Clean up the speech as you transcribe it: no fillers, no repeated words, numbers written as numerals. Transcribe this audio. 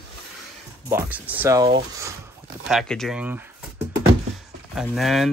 Box itself with the packaging. And then